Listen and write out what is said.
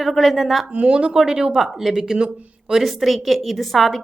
നിന്ന് 3 കോടി രൂപ ലഭിക്കുന്നു. ഒരു സ്ത്രീക്ക് ഇത് സാധിക്കും.